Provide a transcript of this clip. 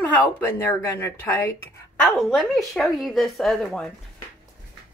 I'm hoping they're going to take. Oh, let me show you this other one.